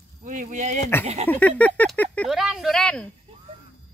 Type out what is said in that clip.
Wih, Bu Yayan. Duren, duren.